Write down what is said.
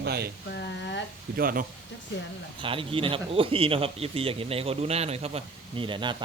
ใบ ปาด สุดยอดเนาะ จักแสนล่ะ ขาอีกทีนะครับโอ้ยนะครับ FC อยากเห็นไหนขอดูหน้าหน่อยครับว่านี่แหละหน้าตา